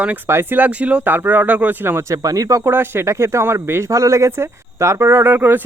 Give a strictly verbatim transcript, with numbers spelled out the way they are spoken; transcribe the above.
অনেক স্পাইসি লাগছিল। তারপরে অর্ডার করেছিলাম হচ্ছে পনির পকোড়া, সেটা খেতে আমার বেশ ভালো লেগেছে। তারপরে অর্ডার করেছি।